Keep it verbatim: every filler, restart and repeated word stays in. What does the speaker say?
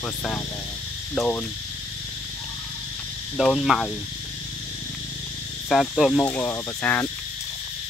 ប្រាសាទដូនដូនម៉ៅ ប្រាសាទទល់មុខប្រាសាទ។